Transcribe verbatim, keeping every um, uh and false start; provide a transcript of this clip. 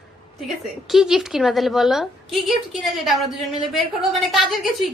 ঠিক আছে? কি গিফট কিনবা তাহলে বলো? কি গিফট কিনে যেটা আমরা দুজন মিলে বের করবো, মানে কাজের কিছুই।